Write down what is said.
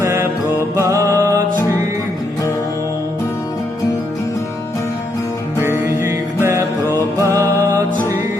Не пробачимо, ми їх не пробачимо.